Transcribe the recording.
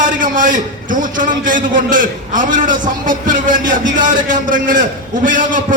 മായി ചൂഷണം ചെയ്തുകൊണ്ട് അവരുടെ സമ്പത്തിനു വേണ്ടി അധികാര കേന്ദ്രങ്ങളെ ഉപയോഗപ്പെടുത്തി.